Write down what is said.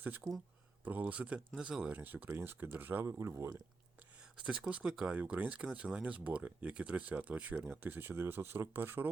Стецьку проголосити незалежність української держави у Львові. Стецько скликає українські національні збори, які 30 червня 1941 року.